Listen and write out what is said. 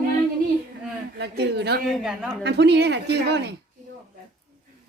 มาอยู่นี่ เราจื้อเนาะ คือกันเนาะ อันผู้นี้ได้ค่ะจื้อบ่นี่